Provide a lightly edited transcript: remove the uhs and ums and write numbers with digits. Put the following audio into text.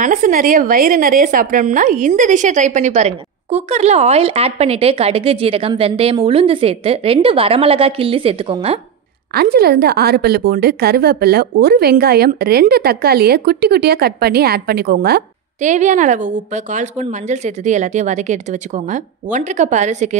மனசு நிறைய வயிறு நிறைய சாப்பிடணும்னா இந்த டிஷ்ஷை ட்ரை பண்ணி பாருங்க. குக்கரில் ஆயில் ஆட் பண்ணிட்டு கடுகு, ஜீரகம், வெந்தயம், உளுந்து சேர்த்து 2 வரமிளகா கிள்ளி சேர்த்துக்கோங்க. 5லேருந்து 6 பல்லு பூண்டு, கருவேப்பிலை, ஒரு வெங்காயம், 2 தக்காளியை குட்டி குட்டியாக கட் பண்ணி ஆட் பண்ணிக்கோங்க. தேவையான அளவு உப்பு, 1/4 ஸ்பூன் மஞ்சள் சேர்த்தது எல்லாத்தையும் வதக்கி எடுத்து வச்சுக்கோங்க. 1.5 கப் அரிசிக்கு